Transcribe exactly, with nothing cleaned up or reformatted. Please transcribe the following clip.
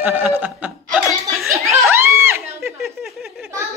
Agora pode.